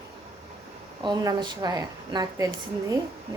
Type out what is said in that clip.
ఓం నమ శివాయ. నాకు తెలిసింది.